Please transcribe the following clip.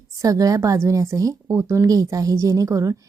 सगळ्या बाजूने असं हे ओतून घ्यायचं आहे, जेणेकरून.